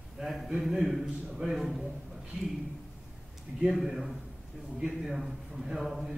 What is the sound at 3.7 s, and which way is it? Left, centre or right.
A man's voice, centre.